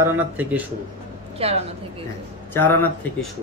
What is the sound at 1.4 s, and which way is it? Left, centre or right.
Speech, centre.